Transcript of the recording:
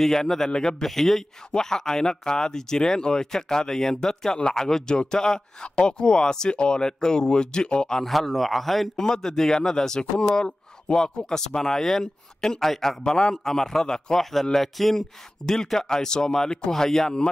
Deegaanada laga bixiyey waxa ayna qaadi jireen oo ay ka qaadayeen dadka lacago joogto ah, oo kuwaasi oo leh dhowr weji oo aan hal nooc ahayn. Ummadda deegaanadaasi ku nool waa ku qasbanaayeen in ay aqbalaan amarada kooxda, laakiin dilka ay Soomaali ku hayaan.